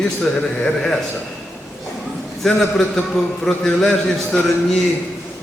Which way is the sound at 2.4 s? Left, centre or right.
Centre.